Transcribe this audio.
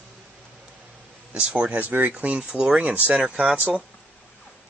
This Ford has very clean flooring and center console.